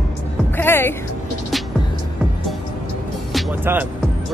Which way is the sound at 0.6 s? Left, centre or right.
Centre.